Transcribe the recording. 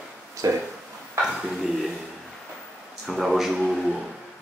Sì. Quindi se andavo giù.